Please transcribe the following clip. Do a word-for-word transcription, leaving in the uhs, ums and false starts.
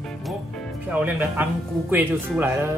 哦，漂亮的红龟粿就出来了。